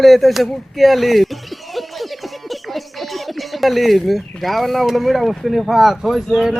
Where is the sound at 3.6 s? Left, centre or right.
Centre.